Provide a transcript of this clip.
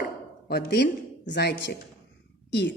Один зайчик. І